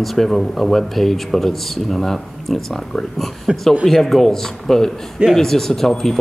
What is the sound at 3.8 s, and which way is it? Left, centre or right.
Speech, centre.